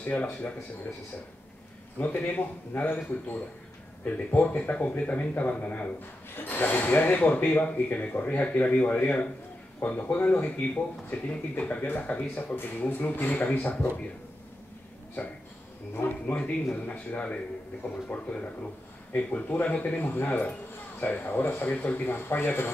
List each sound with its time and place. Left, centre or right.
0.0 s speech: left
2.0 s speech: left
4.0 s speech: left
9.8 s speech: left
10.1 s speech: left
12.8 s speech: left
16.3 s speech: left